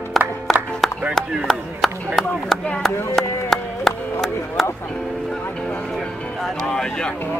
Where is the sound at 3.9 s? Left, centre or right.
Centre.